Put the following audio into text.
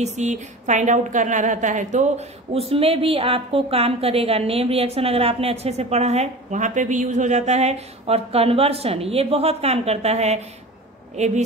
C find out करना रहता है, तो उसमें भी आपको काम करेगा। नेम रिएक्शन अगर आपने अच्छे से पढ़ा है वहां पे भी यूज हो जाता है, और कन्वर्शन ये बहुत काम करता है।